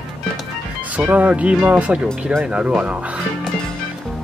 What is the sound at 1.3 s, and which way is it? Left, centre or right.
Speech, right.